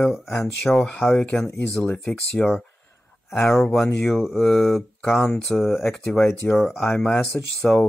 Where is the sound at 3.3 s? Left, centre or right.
Centre.